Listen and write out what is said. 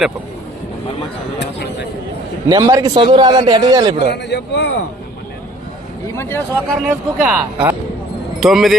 నెంబర్కి చదువు రాదంటే ఎట్లా చేయాలి ఇప్పుడు? 9.